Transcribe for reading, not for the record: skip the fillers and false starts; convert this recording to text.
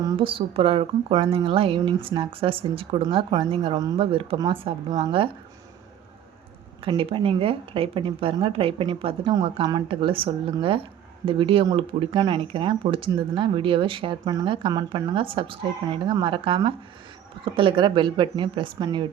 ரொம்ப சூப்பராக இருக்கும். குழந்தைங்கள்லாம் ஈவினிங் ஸ்நாக்ஸாக செஞ்சு கொடுங்க. குழந்தைங்க ரொம்ப விருப்பமாக சாப்பிடுவாங்க. கண்டிப்பாக நீங்கள் ட்ரை பண்ணி பாருங்கள். ட்ரை பண்ணி பார்த்துட்டு உங்கள் கமெண்ட்டுகளை சொல்லுங்கள். இந்த வீடியோ உங்களுக்கு பிடிக்கும்னு நினைக்கிறேன். பிடிச்சிருந்ததுன்னா வீடியோவை ஷேர் பண்ணுங்கள், கமெண்ட் பண்ணுங்கள், சப்ஸ்கிரைப் பண்ணிவிடுங்க. மறக்காமல் பக்கத்தில் இருக்கிற பெல் பட்டனையும் ப்ரெஸ் பண்ணி விட்டு.